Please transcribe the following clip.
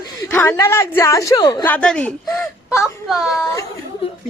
ঠান্ডা লাগছে, আসো তাড়াতাড়ি। পাপা।